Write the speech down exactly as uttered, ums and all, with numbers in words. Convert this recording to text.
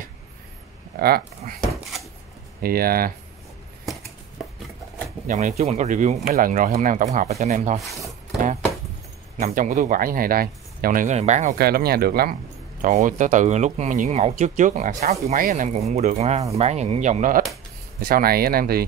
Đó. Thì à, dòng này trước mình có review mấy lần rồi, hôm nay mình tổng hợp cho anh em thôi nha. Nằm trong cái túi vải như này đây. Dòng này mình bán ok lắm nha, được lắm. Trời ơi, tới từ lúc những mẫu trước trước là sáu triệu mấy anh em cũng mua được mà, mình bán những dòng đó ít. Thì sau này anh em thì.